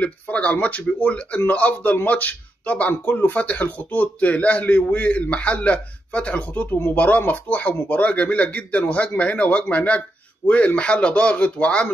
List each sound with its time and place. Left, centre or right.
0.0 s speech: left